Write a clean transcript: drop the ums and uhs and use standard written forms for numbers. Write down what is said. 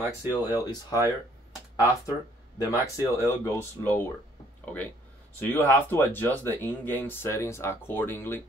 MaxCLL is higher. After, the MaxCLL goes lower, okay? So you have to adjust the in-game settings accordingly.